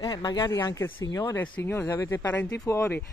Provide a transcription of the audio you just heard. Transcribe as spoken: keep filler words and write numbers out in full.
Eh, magari anche il signore, il signore, se avete parenti fuori.